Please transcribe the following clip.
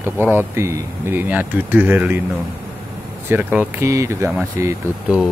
Toko roti miliknya Dude Harlino. Circle K juga masih tutup.